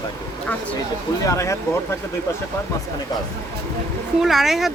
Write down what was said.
থাকবে। আচ্ছা। এই যে ফুললি 2.5 হাত বহর থাকবে, দুই পাশে পার, মাঝখানে কাজ। ফুল 2.5 হাত।